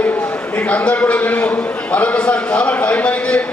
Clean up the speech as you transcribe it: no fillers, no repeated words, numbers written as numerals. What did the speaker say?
మీకు అందరు కూడా నేను మరొకసారి చాలా టైం అయింది.